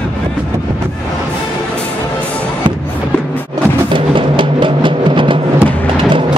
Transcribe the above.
(no speech)